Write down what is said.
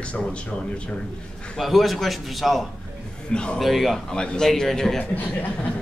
Someone, Sean, your turn. Well, who has a question for Salah? No. There you go. I like Lady right here, yeah.